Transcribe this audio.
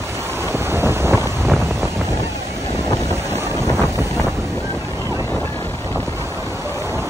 (no speech)